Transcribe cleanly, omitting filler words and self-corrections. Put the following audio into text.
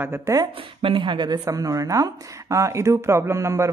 ಆಗುತ್ತೆ. ಬನ್ನಿ ಹಾಗಾದರೆ ಸಮ್ ನೋಡೋಣ. ಇದು ಪ್ರಾಬ್ಲಮ್ ನಂಬರ್.